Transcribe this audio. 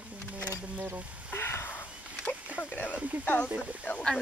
In there in the middle. I'm gonna have 1,000 elephants.